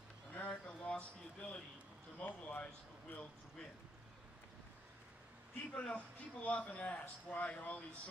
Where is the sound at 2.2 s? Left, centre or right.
Left.